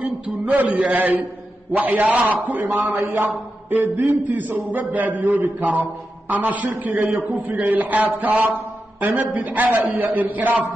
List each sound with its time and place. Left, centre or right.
0.5 s a man's voice: right